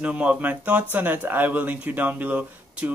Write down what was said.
Know more of my thoughts on it, I will link you down below to